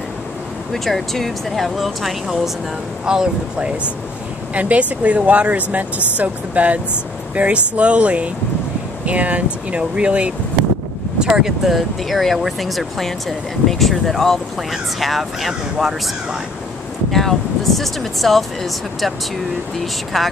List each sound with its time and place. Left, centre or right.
0.8 s speech: centre
3.1 s speech: centre
17.1 s speech: centre
20.1 s speech: centre